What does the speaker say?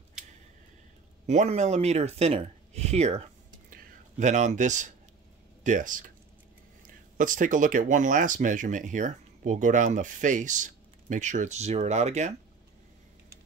1 millimeter thinner here than on this disc. Let's take a look at one last measurement here. We'll go down the face, make sure it's zeroed out again.